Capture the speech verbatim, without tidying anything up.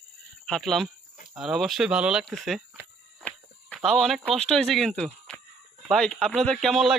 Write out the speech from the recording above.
হাঁটলাম, আর অবশ্যই ভালো লাগতেছে, তাও অনেক কষ্ট হয়েছে কিন্তু। ভাই, আপনাদের কেমন লাগে?